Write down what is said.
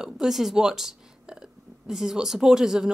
This is what supporters of